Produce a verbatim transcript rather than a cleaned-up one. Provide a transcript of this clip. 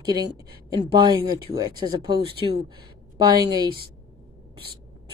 Getting and buying a two X as opposed to buying a